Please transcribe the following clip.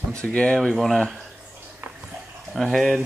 Once again, we want to go ahead.